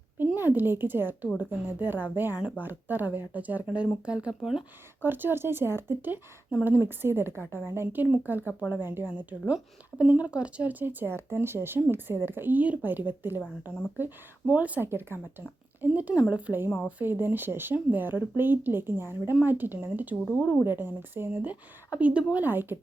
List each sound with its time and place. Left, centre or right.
0.2 s a woman's voice: right; by 4.6 s centre
5.0 s speech: right